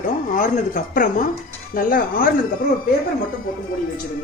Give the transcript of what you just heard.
ஆறுனதுக்கு அப்புறமா நல்லா ஆறுனதுக்கப்புறம் ஒரு பேப்பர் மட்டும் போட்டு மூடி வச்சிருங்க.